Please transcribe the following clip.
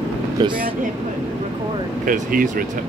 Because Brad didn't put record. Because he's